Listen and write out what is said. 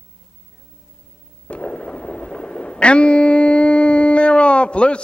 And they're off. Loose.